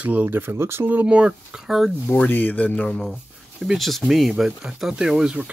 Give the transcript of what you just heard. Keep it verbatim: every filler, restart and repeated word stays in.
A little different. Looks a little more cardboardy than normal. Maybe it's just me, but I thought they always were.